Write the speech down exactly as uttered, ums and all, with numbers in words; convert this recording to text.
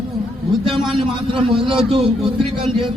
ఉద్యమాన్ని మాత్రం వదలొద్దు, ఉద్రిక్తం.